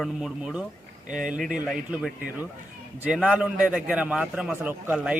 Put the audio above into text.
2, 3, 3 LED లైట్లు పెట్టిర్రు. జనాలు ఉండే దగ్గర మాత్రం అసలు ఒక్క లైట్.